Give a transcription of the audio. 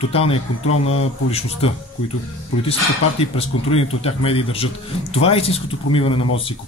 Тоталния контрол на публичността, които политическите партии през контролираните от тях медии държат. Това е истинското промиване на мозъци.